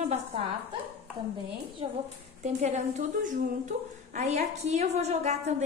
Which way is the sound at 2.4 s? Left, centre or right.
Right.